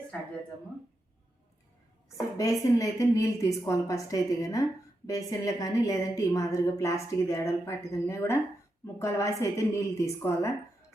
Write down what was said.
Start చేద్దాము. So బేసిన్లో అయితే నీళ్ళు తీసుకోవాలి ఫస్ట్ అయితే కనుక. బేసిన్లో కానీ లేదంటే ఈ మాదిరిగా ప్లాస్టిక్ తేడాలు పట్టుకున్నా కూడా ముక్కలు వాసి అయితే నీళ్ళు తీసుకోవాలా.